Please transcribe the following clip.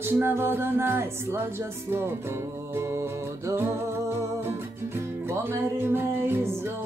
Noćna vodo, najslađa slobodo, pomeri me iz.